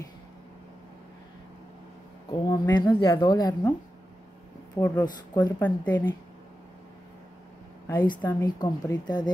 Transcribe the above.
Como menos de a dólar, ¿no? Por los 4 Pantene. Ahí está mi comprita de